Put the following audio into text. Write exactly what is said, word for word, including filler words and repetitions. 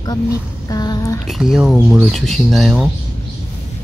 겁니까? 귀여움으로 주시나요?